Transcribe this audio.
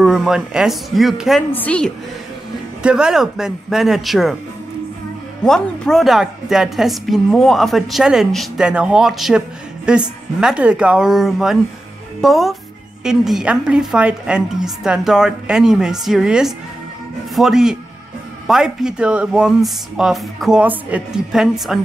Garurumon, as you can see. Development Manager. One product that has been more of a challenge than a hardship is MetalGarurumon, both in the Amplified and the Standard anime series. For the bipedal ones, of course, it depends on